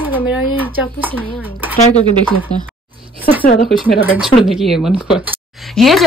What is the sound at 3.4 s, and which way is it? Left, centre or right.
Speech, left.